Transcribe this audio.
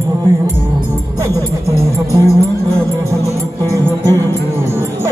हबीबू, हलकते हबीबू।